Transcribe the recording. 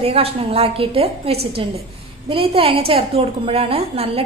ചെറിയ കഷ്ണങ്ങളാക്കിയിട്ട് വെച്ചിട്ടുണ്ട്. ഇതിൽ ഈ തേങ്ങ ചേർത്ത് കൊടുക്കുമ്പോഴാണ് നല്ല